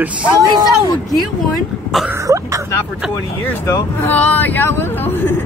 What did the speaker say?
At least I will get one. Not for 20 years though. Oh, yeah, I will.